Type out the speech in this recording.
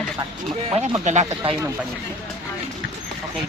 Kaya maglalatag tayo ng banig. Okay.